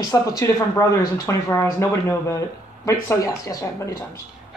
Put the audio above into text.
I slept with two different brothers in 24 hours. Nobody knew about it. But so yes, I have many times.